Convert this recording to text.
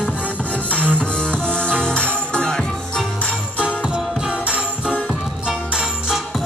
Nice.